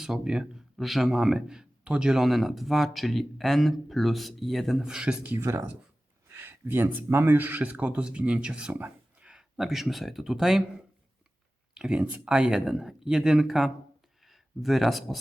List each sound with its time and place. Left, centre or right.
0.0 s speech: centre
4.8 s speech: centre
5.4 s speech: right
6.2 s speech: right; by 8.7 s centre
8.7 s a sound: right
9.2 s speech: centre
11.7 s speech: centre